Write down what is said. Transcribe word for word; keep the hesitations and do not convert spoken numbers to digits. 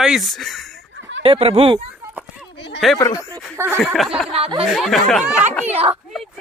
Guys, हे प्रभु, हे प्रभु। क्या किया?